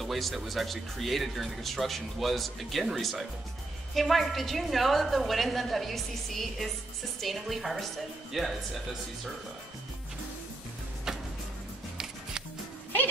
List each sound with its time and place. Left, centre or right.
0.0 s speech: centre
11.1 s music: centre